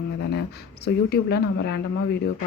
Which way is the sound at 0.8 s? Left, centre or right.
Left.